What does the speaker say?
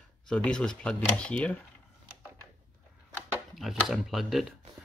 So this was plugged in here. I've just unplugged it.